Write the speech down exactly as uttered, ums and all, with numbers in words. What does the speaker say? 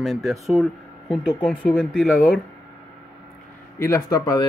Azul, junto con su ventilador y las tapaderas.